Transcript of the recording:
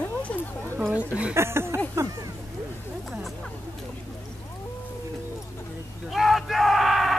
Oui.